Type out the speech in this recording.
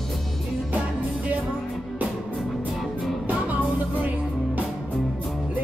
New God, new devil, I'm on the brink.